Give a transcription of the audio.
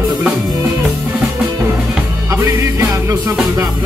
The blues. I believe these guys know something about.